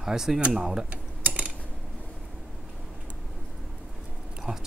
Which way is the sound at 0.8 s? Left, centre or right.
Right.